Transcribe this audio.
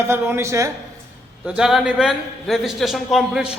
2019-এ। তো যারা নেবেন, রেজিস্ট্রেশন কমপ্লিট।